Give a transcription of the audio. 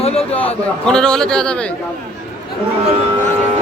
15 হলে দেওয়া যাবে।